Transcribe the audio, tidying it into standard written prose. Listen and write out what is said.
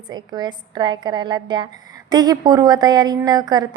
एक वेळेस ट्राय करायला द्या. तेही पूर्वतयारी न करता.